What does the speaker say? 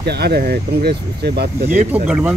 क्या आ रहे हैं कांग्रेस से बात कर ये तो गठबंधन।